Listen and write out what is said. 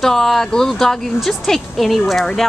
Dog, little dog you can just take anywhere. Now,